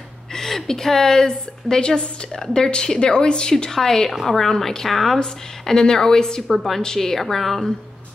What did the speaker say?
Because they're always too tight around my calves, and then they're always super bunchy around.